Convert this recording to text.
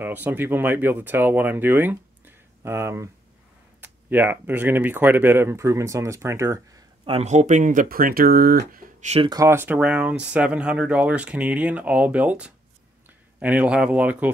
So some people might be able to tell what I'm doing. Yeah, there's going to be quite a bit of improvements on this printer. I'm hoping the printer should cost around $700 Canadian, all built. And it'll have a lot of cool